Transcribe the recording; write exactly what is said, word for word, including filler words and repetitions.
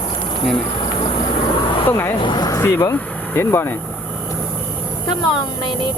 นี่นี่ตรงไหนสี่เบิ้งเห็นบ่เนี่ย ถ้ามองในนี้